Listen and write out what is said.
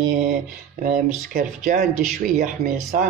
مسكرفجه، عندي شوية حميصه.